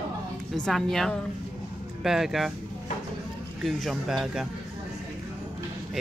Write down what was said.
Lasagna, burger, Goujon burger.